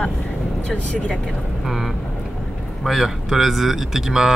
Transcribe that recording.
ちょっとしすぎだけど。うん。まあいいや、とりあえず行ってきま。